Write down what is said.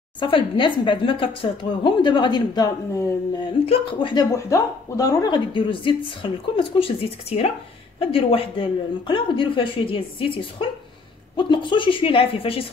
صافي البنات، من بعد ما كتطويوهم دابا غادي نبدا نطلق وحده بوحده، وضروري غادي ديروا الزيت تسخن لكم، ما تكونش الزيت كثيرة. غديروا واحد المقله وديروا فيها شوية ديال الزيت يسخن، وتنقصوا شي شوية العافية فاش.